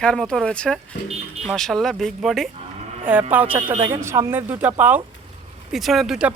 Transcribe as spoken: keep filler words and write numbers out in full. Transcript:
দেখার মতো রয়েছে মাশাল্লাহ, বিগ বডি। পাও চারটা দেখেন, সামনের দুটা পাও, পিছনের দুইটা।